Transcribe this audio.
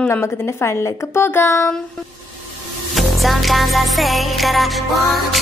നമുക്കിതിന്റെ ഫൈനലിലേക്ക് പോകാം. Sometimes I say that I want.